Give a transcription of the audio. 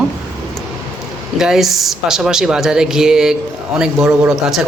Guys, পাশাপাশি বাজারে গিয়ে অনেক বড় বড় কাঁচা।